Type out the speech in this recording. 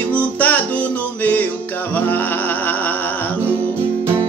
Montado no meu cavalo.